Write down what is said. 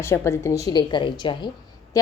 अशा पद्धतीने शिलाई करायची आहे.